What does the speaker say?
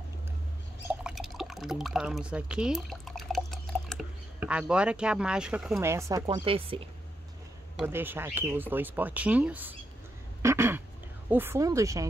Limpamos aqui. Agora que a mágica começa a acontecer. Vou deixar aqui os dois potinhos. O fundo, gente,